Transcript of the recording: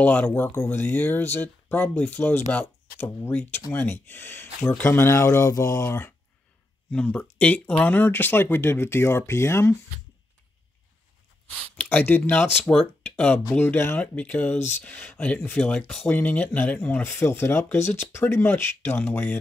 A lot of work over the years. It probably flows about 320. We're coming out of our number 8 runner, just like we did with the RPM. I did not squirt blue down it because I didn't feel like cleaning it and I didn't want to filth it up because it's pretty much done the way it